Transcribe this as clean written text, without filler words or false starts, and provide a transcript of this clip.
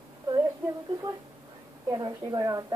So I guess you look this way. Yeah, make sure you go down like that.